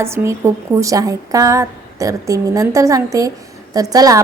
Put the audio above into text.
आज मी खूप खुश आहे का, तर ते मी नंतर सांगते. तर चला.